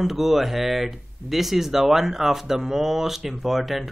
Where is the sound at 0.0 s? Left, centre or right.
Centre.